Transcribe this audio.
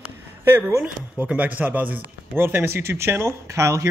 Hey everyone, welcome back to Todd Bosley's world famous YouTube channel. Kyle here.